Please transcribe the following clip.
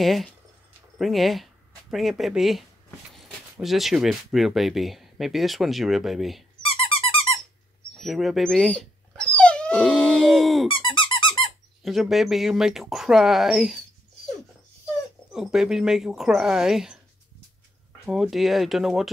It. Bring it. Bring it, baby. Was this your real baby? Maybe this one's your real baby. Is it a real baby? Ooh! It's a baby, you make you cry. Oh, babies make you cry. Oh dear, I don't know what to